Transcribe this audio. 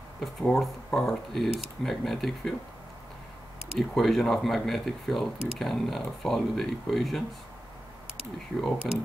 The fourth part is magnetic field. Equation of magnetic field, you can follow the equations. If you open